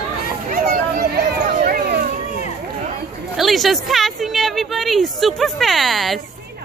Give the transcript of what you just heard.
Alicia's passing everybody super fast.